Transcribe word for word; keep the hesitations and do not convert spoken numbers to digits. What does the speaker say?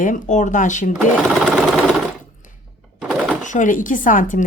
Oradan şimdi şöyle iki santim.